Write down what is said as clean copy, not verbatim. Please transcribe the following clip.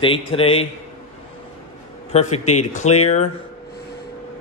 Day today. Perfect day to clear.